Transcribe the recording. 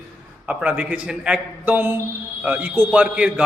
আপনারা দেখেছেন একদম ইকো পার্কের।